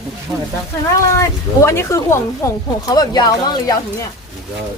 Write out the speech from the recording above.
สวยมากเลยโอ้อันนี้คือห่วงเขาแบบยาวมากเลยยาวถึงเนี่ย